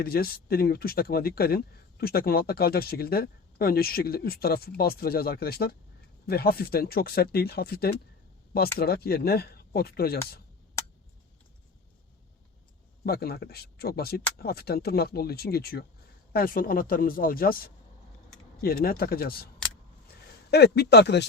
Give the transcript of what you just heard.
Edeceğiz. Dediğim gibi tuş takıma dikkat edin. Tuş takımı altta kalacak şekilde önce şu şekilde üst tarafı bastıracağız arkadaşlar. Ve hafiften, çok sert değil, hafiften bastırarak yerine oturtacağız. Bakın arkadaşlar, çok basit. Hafiften tırnaklı olduğu için geçiyor. En son anahtarımızı alacağız. Yerine takacağız. Evet, bitti arkadaşlar.